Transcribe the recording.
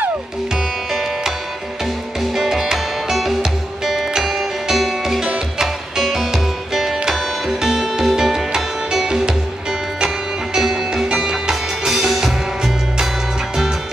(no speech)